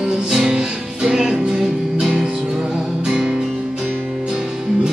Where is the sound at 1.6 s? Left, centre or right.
Centre.